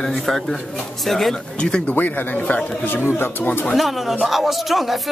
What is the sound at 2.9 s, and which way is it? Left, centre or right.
Speech, left.